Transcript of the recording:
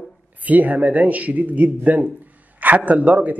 في همدان شديد جدا، حتى لدرجة.